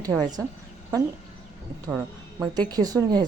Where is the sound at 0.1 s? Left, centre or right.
Centre.